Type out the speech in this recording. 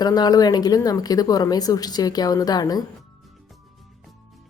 എത്ര നാൾ വേണമെങ്കിലും നമുക്കിത് പുറമേ സൂക്ഷിച്ച് വെക്കാവുന്നതാണ്.